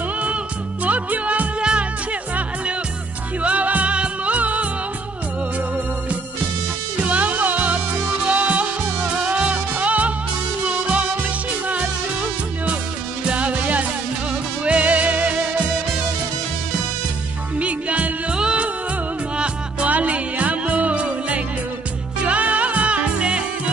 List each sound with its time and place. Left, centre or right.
0.8 s music: right
1.6 s music: right
3.4 s music: right
7.0 s music: right
11.7 s music: right
17.6 s music: right
18.3 s music: right